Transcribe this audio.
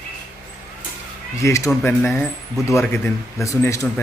ये स्टोन पहनना है बुधवार के दिन, लहसुनिया स्टोन।